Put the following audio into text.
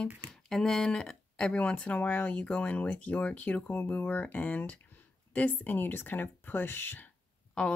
And then every once in a while you go in with your cuticle remover and this, and you just kind of push all